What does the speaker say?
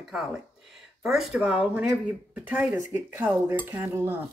Call it. First of all, whenever your potatoes get cold, they're kind of lumpy.